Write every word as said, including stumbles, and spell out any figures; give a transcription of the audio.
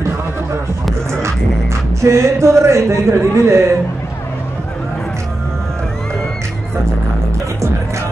centotrenta, incredibile.